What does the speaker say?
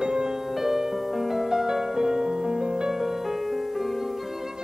(no speech)